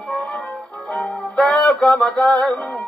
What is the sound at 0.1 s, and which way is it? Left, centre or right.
Music, centre.